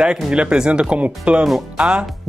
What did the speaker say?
Técnica ele apresenta como plano A,